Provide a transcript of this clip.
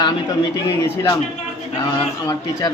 আমি তো মিটিংয়ে গেছিলাম, আমার টিচার।